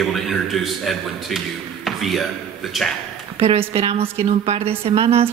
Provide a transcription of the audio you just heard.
Able to introduce Edwin to you via the chat. Pero esperamos que en un par de semanas.